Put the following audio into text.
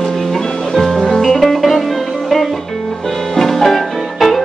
(no speech)